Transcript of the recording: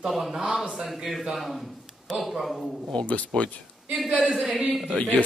О Господь,